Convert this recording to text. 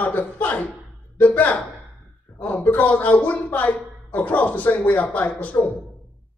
To fight the battle. Because I wouldn't fight a cross the same way I fight a storm.